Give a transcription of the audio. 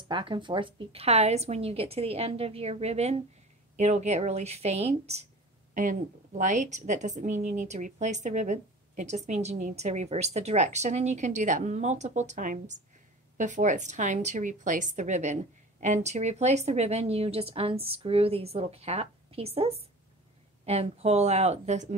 Back and forth, because when you get to the end of your ribbon, it'll get really faint and light. That doesn't mean you need to replace the ribbon. It just means you need to reverse the direction, and you can do that multiple times before it's time to replace the ribbon. And to replace the ribbon, you just unscrew these little cap pieces and pull out the